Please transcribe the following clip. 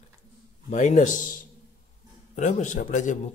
Minus, બરાબર છે? આપણા જે.